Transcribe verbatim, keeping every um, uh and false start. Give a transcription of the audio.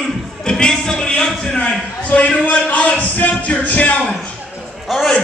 To beat somebody up tonight. So you know what? I'll accept your challenge. All right.